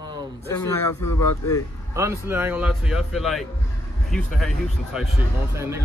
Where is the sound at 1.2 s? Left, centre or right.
Centre.